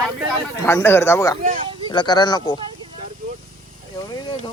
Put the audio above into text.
भांडण करता बघा, त्याला करायला नको.